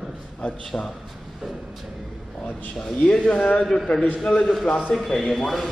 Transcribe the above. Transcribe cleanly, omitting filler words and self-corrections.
अच्छा अच्छा, ये जो है जो ट्रेडिशनल है, जो क्लासिक है, ये मॉडल।